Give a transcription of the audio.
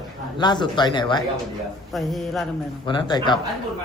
ล่าสุดต่อยไหนไว้ ต่อยที่ราชดำเนินครับ วันนั้นต่อยกับ